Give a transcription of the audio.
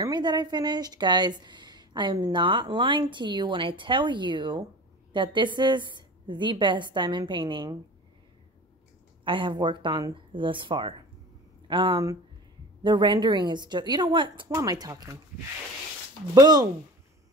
Mermaid that I finished. Guys, I am not lying to you when I tell you that this is the best diamond painting I have worked on thus far. The rendering is just, you know what? Why am I talking? Boom!